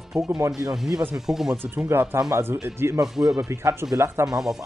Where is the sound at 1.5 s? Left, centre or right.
Right.